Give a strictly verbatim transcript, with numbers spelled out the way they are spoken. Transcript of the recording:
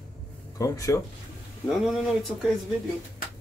Come, show. No, no, no, no, it's okay, it's video.